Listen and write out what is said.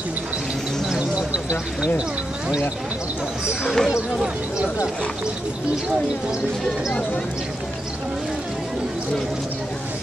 Oh, yeah.